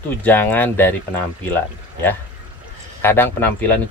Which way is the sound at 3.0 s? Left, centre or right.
Centre.